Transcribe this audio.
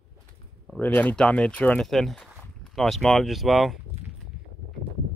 Not really any damage or anything. Nice mileage as well.